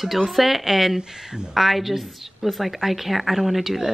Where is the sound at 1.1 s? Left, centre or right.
Right.